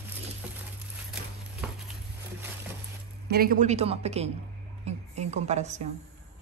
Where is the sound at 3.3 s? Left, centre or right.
Right.